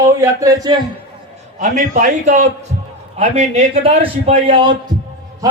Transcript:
यात्रेचे आम्ही पाईक आहोत, आम्ही नेकदार शिपाई आहोत.